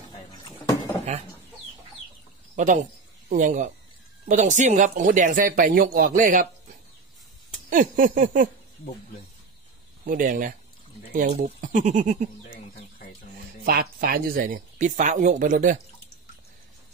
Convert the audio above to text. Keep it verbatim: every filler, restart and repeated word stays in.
ฮะ บ่ต้องหยังก็ บ่ต้องซิมครับหมูแดงใส่ไปยกออกเลยครับ บุบเลย หมูแดงนะ ยังบุบ แดงทั้งไข่ทั้งหมูแดง ฝาฝาอยู่ใส่นี่ปิดฝายกไปรถเด้อ